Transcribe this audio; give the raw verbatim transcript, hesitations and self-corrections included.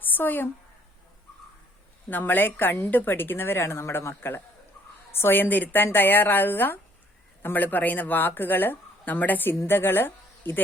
സ്വയം. നമ്മളെ കണ്ടു പഠിക്കുന്നവരാണ് നമ്മുടെ മക്കള്. സ്വയം തിരുത്താൻ തയ്യാറാകുക. നമ്മൾ പറയുന്ന വാക്കുകള്, നമ്മുടെ ചിന്തകള്, ഇത്.